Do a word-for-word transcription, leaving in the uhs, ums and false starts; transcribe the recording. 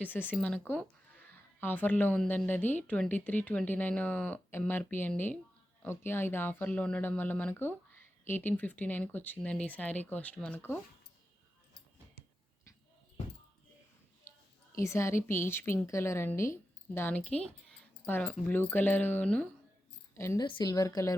వచ్చేసి మనకు ఆఫర్లో ఉందండి. అది twenty three twenty nine M R P అండి. ఓకే, ఇది ఆఫర్లో ఉండడం వల్ల మనకు ఎయిటీన్ ఫిఫ్టీ నైన్కి వచ్చిందండి ఈ శారీ కాస్ట్ మనకు. ఈ శారీ peach pink colour అండి. దానికి ప బ్లూ కలరును and silver colour.